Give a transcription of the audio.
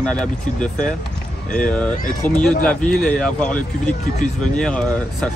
A l'habitude de faire. Et être au milieu de la ville et avoir le public qui puisse venir, ça.